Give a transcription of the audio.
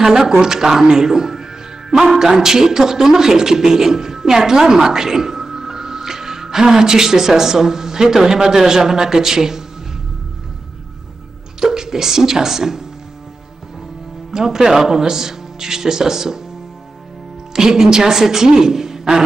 Հալա գործ կա անելու։ Մարդ կանչի, թող տունը խելքի բերեն, մի հատ լավ մաքրեն։ Հա, ճիշտ ես ասում։ Հետո հիմա դրա ժամանակը չի։ Դու գիտես, ինչ ասեմ։ Ապրե աղունս, ճիշտ ես ասում։ Էդ ինչ ասեցի,